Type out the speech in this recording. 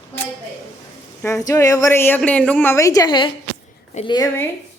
હા, જો એ વરે અગણે રૂમમાં વહી જાહે એટલે હવે.